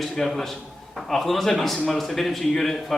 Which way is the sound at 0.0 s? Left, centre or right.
Centre.